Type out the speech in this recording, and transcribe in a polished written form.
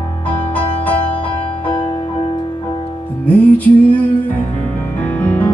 I need you.